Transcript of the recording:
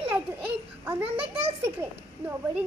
Let you in on a little secret. Nobody.